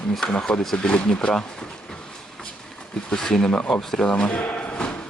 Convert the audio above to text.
Місто знаходиться біля Дніпра під постійними обстрілами.